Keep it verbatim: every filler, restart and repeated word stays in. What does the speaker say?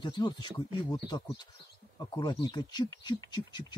Отверточку и вот так вот аккуратненько чик-чик-чик-чик-чик.